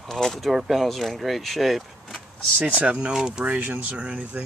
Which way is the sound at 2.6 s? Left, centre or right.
Right.